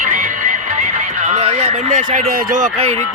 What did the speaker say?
અને અહીંયા બંને સાઈડ જો કઈ રીત.